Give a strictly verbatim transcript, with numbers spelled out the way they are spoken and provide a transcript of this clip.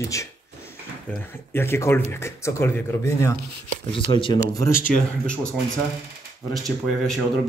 Jakiekolwiek, cokolwiek robienia. Także słuchajcie, no wreszcie wyszło słońce, wreszcie pojawia się odrobina.